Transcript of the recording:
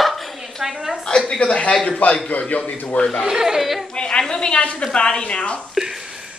The inside of this? I think of the head, you're probably good. You don't need to worry about it. Wait, I'm moving on to the body now.